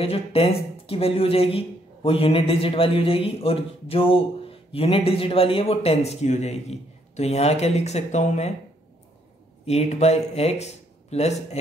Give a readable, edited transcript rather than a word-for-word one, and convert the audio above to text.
जो टेंस की वैल्यू हो जाएगी वो यूनिट डिजिट वाली हो जाएगी और जो यूनिट डिजिट वाली है वो टेंस की हो जाएगी। तो यहाँ क्या लिख सकता हूँ मैं, 8 by x plus।